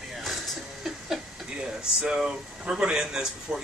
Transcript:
Yeah, so we're going to end this before.